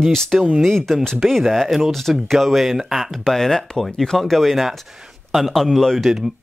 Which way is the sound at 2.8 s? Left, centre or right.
Centre.